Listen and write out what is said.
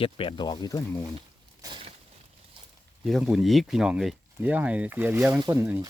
7-8 ดอกอยู่ตัวนี้หมูนี่ อยู่ทั้งปุ่นอีกพี่น้องเลยเดี๋ยวให้เสียเบียร์มันคนอันนี้